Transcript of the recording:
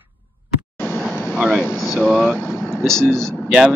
Alright, so this is Gavin.